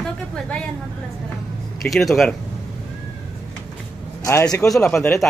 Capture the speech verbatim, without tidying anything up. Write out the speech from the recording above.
Toque, pues vaya, nosotros lo esperamos. ¿Qué quiere tocar? Ah, ese coso, la pandereta.